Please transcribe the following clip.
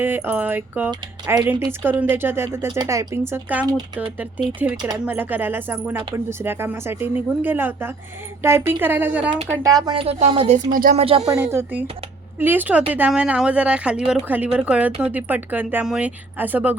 एक आयडेंटिटीज करून द्यायच्या होत्या, तर त्याचं टायपिंगचं काम होतं. तर ते इथे विक्रांत मला करायला सांगून आपण दुसऱ्या कामासाठी निघून गेला होता. टायपिंग करायला जरा कंटाळा पण येत होता, मध्येच मजा मजा पण येत होती. लिस्ट होती, त्यामुळे नावं जरा खालीवर खालीवर कळत नव्हती पटकन, त्यामुळे असं बघ.